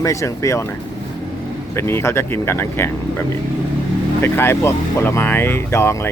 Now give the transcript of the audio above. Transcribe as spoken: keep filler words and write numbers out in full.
ไม่เชิงเปรี้ยวนะ เป็นนี้เขาจะกินกับน้ำแข็งแบบนี้ คล้ายๆ พวกผลไม้ดองอะไร